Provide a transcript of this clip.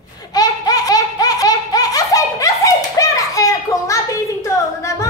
Eu sei, pera! É com lápis em torno da mão.